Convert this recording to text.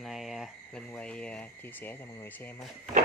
Nay Linh quay chia sẻ cho mọi người xem ha.